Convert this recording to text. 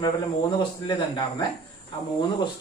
പേപ്പറിൽ മൂന്ന് ക്വസ്റ്റ്യനിൽ ഇത് ഉണ്ടായിരുന്നേ. ആ മൂന്ന് ക്വസ്റ്റ്യൻ.